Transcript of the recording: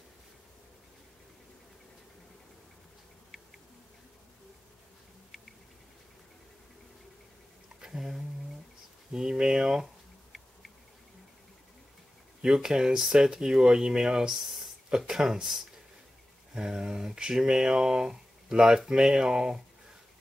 Email. You can set your email accounts, Gmail, Live Mail.